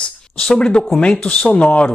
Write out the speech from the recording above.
Sobre documento sonoro.